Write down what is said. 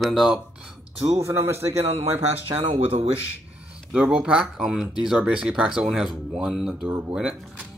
Opened up two, if I'm not mistaken, on my past channel with a Wish durable pack. These are basically packs that only has one durable in it.